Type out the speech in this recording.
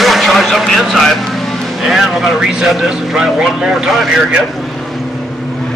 Charges up the inside. And we're going to reset this and try it one more time here again.